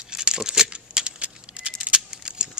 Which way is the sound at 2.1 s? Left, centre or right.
Centre.